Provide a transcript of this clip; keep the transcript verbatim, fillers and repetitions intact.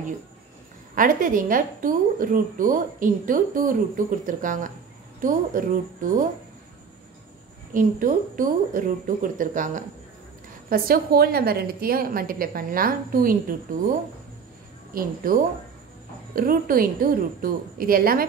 அடுத்தது இங்கே two root two into two root two கொடுத்துருக்காங்க. Two root two into two root two கொடுத்துருக்காங்க. First whole number ரெண்டுத்தையும் multiply பண்ணலாம். Two into two into root two into root two. இது எல்லாமே.